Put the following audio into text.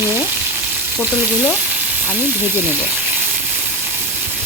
নিয়ে পটলগুলো আমি ভেজে নেব।